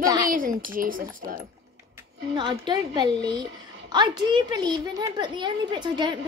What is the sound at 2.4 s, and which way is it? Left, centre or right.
A woman's voice, centre.